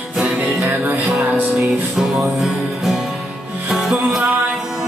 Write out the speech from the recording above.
Than it ever has before. But my